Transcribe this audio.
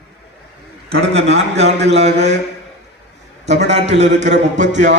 கடந்த 4 ஆண்டுகளாக தமிழ்நாட்டில் இருக்கிற 36.